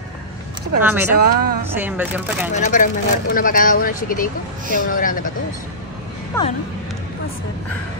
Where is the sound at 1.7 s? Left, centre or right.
Centre.